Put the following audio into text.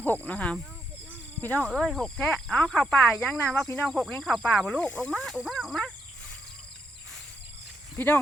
หกเนาะฮะ พี่น้องเอ้ย หกแท้ เอาเข้าป่ายังนะ ว่าพี่น้องหกยังเข้าป่าบ่ลูก ลงมา ออกมา ออกมา พี่น้อง